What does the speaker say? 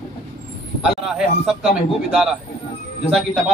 है हम सब का महबूब इदारा है, जैसा कि।